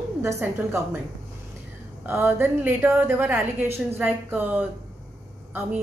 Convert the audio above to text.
the central government. Then later there were allegations like आमी.